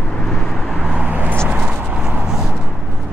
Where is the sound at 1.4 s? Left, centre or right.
Right.